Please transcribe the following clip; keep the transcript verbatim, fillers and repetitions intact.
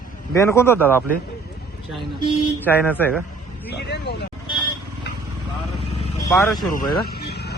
बेन कोणता होता दादा आपले? चायना. चायनाचा आहे का? बाराशे रुपये का?